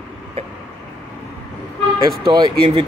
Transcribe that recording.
Estoy invitando.